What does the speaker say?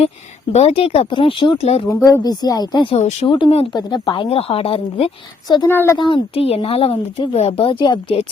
பர்த்டேக்கு அப்புறம் ஷூட்டில் ரொம்ப பிஸி ஆகிட்டேன். ஸோ ஷூட்டுமே வந்து பார்த்தீங்கன்னா பயங்கர ஹார்டாக இருந்தது. ஸோ அதனால தான் வந்துட்டு என்னால் வந்துட்டு பர்த்டே அப்டேட்ஸ்.